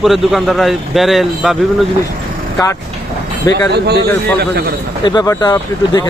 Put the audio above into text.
পরে দোকানদাররা ব্যারেল বা বিভিন্ন জিনিস, কাঠ, বেকারি ফল, এই ব্যাপারটা আপনি একটু দেখে।